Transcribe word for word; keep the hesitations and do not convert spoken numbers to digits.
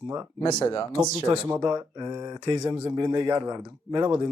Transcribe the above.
Mesela nasıl Toplu şeyler? taşımada e, teyzemizin birine yer verdim. Merhaba dedim.